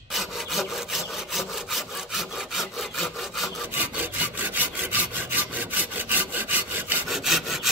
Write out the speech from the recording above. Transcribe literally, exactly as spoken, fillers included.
(no speech)